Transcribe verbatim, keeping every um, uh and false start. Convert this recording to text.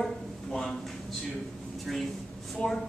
One, two, three, four.